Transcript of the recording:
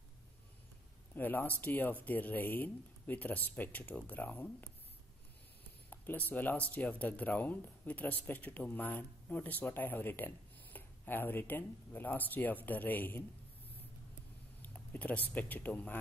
Velocity of the rain with respect to ground plus velocity of the ground with respect to man. Notice what I have written. I have written velocity of the rain with respect to man.